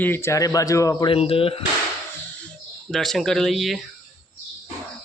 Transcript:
ચારે બાજુ આપણે અંદર દર્શન કરી લઈએ.